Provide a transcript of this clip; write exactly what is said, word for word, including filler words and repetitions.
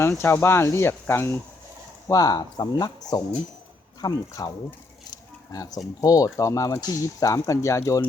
นั้นชาวบ้านเรียกกัน ว่าสำนักสงฆ์ ถ้ำเขา สมโภชต่อมาวันที่ ยี่สิบสาม กันยายน